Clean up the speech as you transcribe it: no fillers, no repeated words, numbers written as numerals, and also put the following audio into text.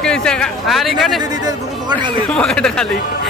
আর এখানে পকেট খালি। পকেট খালি।